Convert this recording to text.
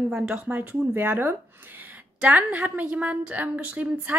Irgendwann doch mal tun werde. Dann hat mir jemand geschrieben,